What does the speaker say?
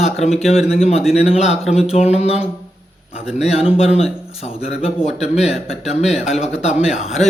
ആക്രമിക്കാൻ വരുന്നെങ്കിൽ മദീനെ നിങ്ങൾ ആക്രമിച്ചോളണം എന്നാണ്. അതന്നെ ഞാനും പറയണത്. സൗദി അറേബ്യ പോറ്റമ്മേ പെറ്റമ്മേ അയൽവക്കത്തെ അമ്മേ ആരാ.